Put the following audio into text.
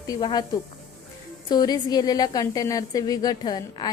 वाहतूक, चोरीस गेलेल्या कंटेनरचे विघटन.